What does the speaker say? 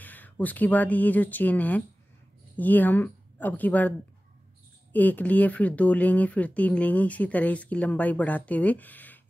उसके बाद ये जो चेन है ये हम अब की बार एक लिए, फिर दो लेंगे, फिर तीन लेंगे, इसी तरह इसकी लंबाई बढ़ाते हुए।